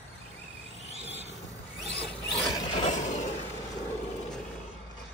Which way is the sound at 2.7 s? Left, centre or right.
Left.